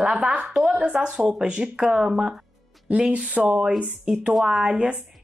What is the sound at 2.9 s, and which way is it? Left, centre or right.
Speech, right.